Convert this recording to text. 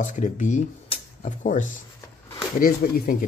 Could it be? Of course. It is what you think it